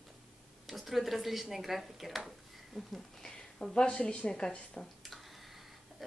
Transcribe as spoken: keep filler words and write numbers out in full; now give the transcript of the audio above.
Устроить различные графики работы. Мгм. Ваши личные качества?